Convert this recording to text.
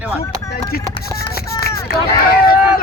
त्यांची.